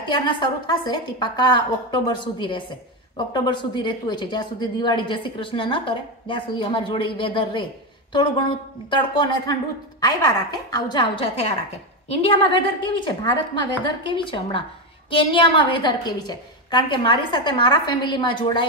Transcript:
અત્યારના શરૂ થશે તે પાકા ઓક્ટોબર સુધી રહેશે. ઓક્ટોબર સુધી રહેતું હોય છે. જ્યાં સુધી દિવાળી જય શ્રી કૃષ્ણ ન કરે ત્યાં સુધી અમારી જોડે એ વેધર રહે. થોડું ઘણું તડકો ને ઠંડુ આવ્યા રાખે, આવજા આવજા થયા રાખે. ઇન્ડિયામાં વેધર કેવી છે? ભારતમાં વેધર કેવી છે હમણાં? કેન્યામાં વેધર કેવી છે? કારણ કે મારી સાથે મારા ફેમિલીમાં જોડાયેલા.